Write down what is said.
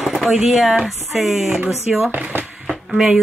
Hoy día se lució, me ayudó.